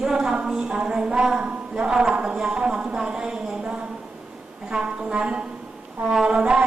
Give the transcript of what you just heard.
ที่เราทำมีอะไรบ้าง แล้วเอาหลักปรัชญาเข้ามาอธิบายได้ยังไงบ้าง นะคะ ตรงนั้น พอเราได้